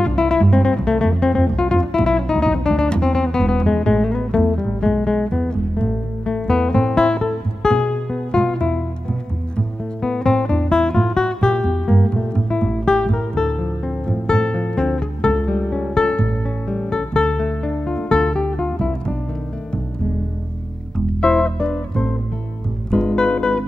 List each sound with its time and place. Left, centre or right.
0.0 s music: centre
21.2 s music: left